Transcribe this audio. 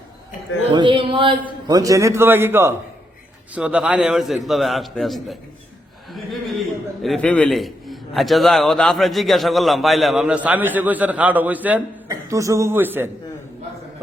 শুনছেন তো ভাই কি ক? সোদা ফাইন এবারছে তবে আসতে আসতে ফ্যামিলি। আচ্ছা যাক, ওটা আপনার জিজ্ঞাসা করলাম, পাইলাম। আপনার স্বামী সে কইছেন, খাটও কইছেন, তুষুকু কইছেন।